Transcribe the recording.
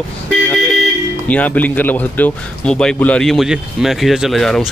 यहाँ पे लिंकर लगवा सकते हो। वो बाइक बुला रही है मुझे, मैं खींचा चला जा रहा हूँ।